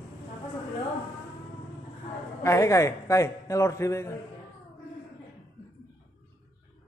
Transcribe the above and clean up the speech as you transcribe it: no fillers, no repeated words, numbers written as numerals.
Apa sebelum? Kae ngelor dhewe.